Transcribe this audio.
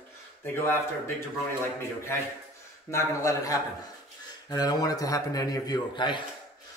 They go after a big jabroni like me, okay? I'm not gonna let it happen. And I don't want it to happen to any of you, okay?